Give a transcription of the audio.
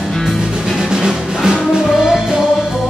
I'm a poor, poor, poor.